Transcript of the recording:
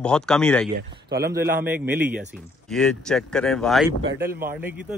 बहुत कम ही रह गया है। तो अल्हम्दुलिल्लाह हमें एक मिल ही गया सीन। ये चेक करें भाई, पेडल मारने की तो।